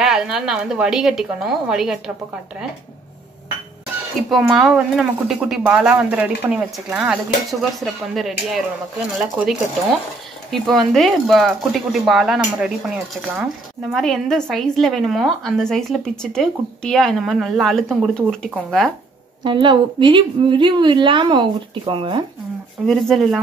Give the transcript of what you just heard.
அதனால நான் வந்து வடிகட்டிக்கணும். வடிகட்டுறப்போ காட்டுறேன். இப்போ மாவு வந்து நம்ம குட்டி குட்டி பாலாக வந்து ரெடி பண்ணி வச்சுக்கலாம். அதுக்குள்ளேயே சுகர் சிரப் வந்து ரெடி ஆயிரும் நமக்கு. நல்லா கொதிக்கட்டும். இப்போ வந்து குட்டி குட்டி பாலாக நம்ம ரெடி பண்ணி வச்சுக்கலாம். இந்த மாதிரி எந்த சைஸில் வேணுமோ அந்த சைஸில் பிச்சுட்டு குட்டியாக இந்த மாதிரி நல்லா அழுத்தம் கொடுத்து உருட்டிக்கோங்க. நல்லா விரிவு இல்லாமல் உருட்டிக்கோங்க. விரிசல் இல்லாமல்.